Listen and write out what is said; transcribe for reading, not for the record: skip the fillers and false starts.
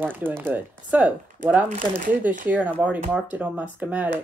Weren't doing good. So what I'm going to do this year, and I've already marked it on my schematic,